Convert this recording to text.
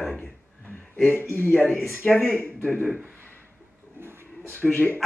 Et il y allait. Et ce qu'il y avait ce que j'ai